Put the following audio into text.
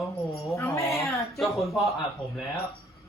โอ้โห เอาแม่อะ ก็คุณพ่ออาบผมแล้ว